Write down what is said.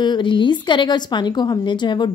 Release करेगा। इस पानी को हमने जो है वो।